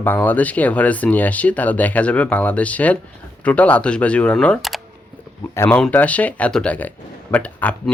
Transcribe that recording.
বাংলাদেশকে এভারেজ নিয়ে আসি, তাহলে দেখা যাবে বাংলাদেশের টোটাল আতশবাজি উড়ানোর অ্যামাউন্টটা আসে এত টাকায়। বাট আপনি